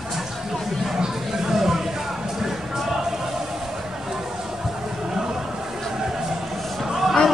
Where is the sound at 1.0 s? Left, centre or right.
Centre.